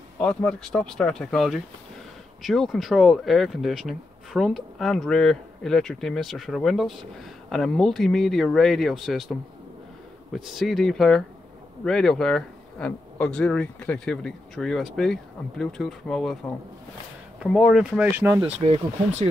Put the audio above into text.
Automatic stop-start technology, dual control air conditioning, front and rear electric demisters for the windows, and a multimedia radio system with CD player, radio player and auxiliary connectivity through USB and Bluetooth for mobile phone. For more information on this vehicle, come see